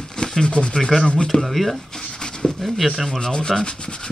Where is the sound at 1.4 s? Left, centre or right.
Centre.